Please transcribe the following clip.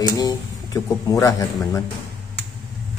Ini cukup murah ya teman-teman.